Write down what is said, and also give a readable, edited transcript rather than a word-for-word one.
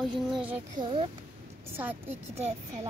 Oyunlara kalıp saat 2'de falan.